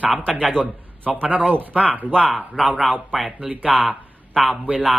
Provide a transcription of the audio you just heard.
3 กันยายน 2565 หรือว่าราวๆ 8 นาฬิกาตามเวลา